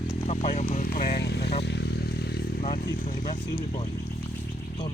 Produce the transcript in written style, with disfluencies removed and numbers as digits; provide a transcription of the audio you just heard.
ถ้าไปอำเภอแกลงนะครับ ร้านที่เคยแวะซื้อบ่อยๆต้น